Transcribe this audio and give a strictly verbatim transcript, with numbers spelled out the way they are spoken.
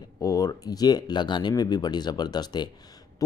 और ये लगाने में भी बड़ी ज़बरदस्त है। तो।